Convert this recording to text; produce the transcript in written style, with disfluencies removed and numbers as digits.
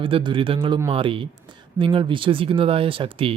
ദുരിതങ്ങളും മാറി നിങ്ങൾ വിശ്വസിക്കുന്നതായ ശക്തി.